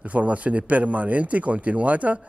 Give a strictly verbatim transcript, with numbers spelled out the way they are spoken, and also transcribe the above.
Il-formazzjoni permanenti, kontinwata.